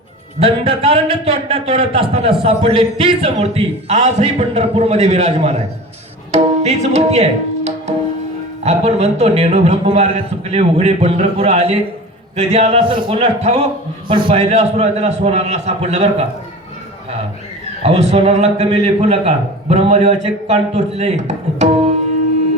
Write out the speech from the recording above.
दंडकारण्य तोडण्यात तोडत असताना सापडले. तीच मूर्ती आजही पंढरपूरमध्ये विराजमान आहे. तीच मूर्ती आहे. आपण म्हणतो नेनो ब्रह्ममार्ग चुकले उघडे पंढरपूर आले. कधी आला असेल कोणास ठाऊक, पण पहिल्या सुरुवातीला सोनारला सापडलं बरं का. हा. अहो, सोनारला कमी लेखू नका, ब्रह्मदेवाचे कान टोचले.